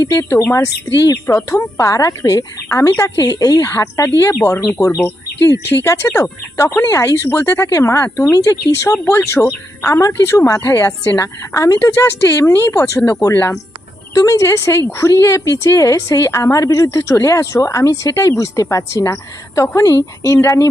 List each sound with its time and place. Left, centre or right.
0.0 s a woman's voice: left
0.9 s a woman's voice: left
1.5 s a woman's voice: left
5.6 s a woman's voice: left
9.0 s a woman's voice: left
10.8 s speech: left
11.2 s a woman's voice: left
11.9 s a woman's voice: left
14.1 s a woman's voice: left